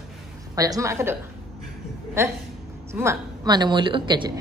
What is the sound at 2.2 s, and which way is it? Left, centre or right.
A woman's voice, centre.